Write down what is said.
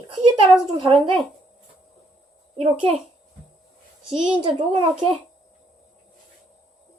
크기에 따라서 좀 다른데 이렇게 진짜 조그맣게.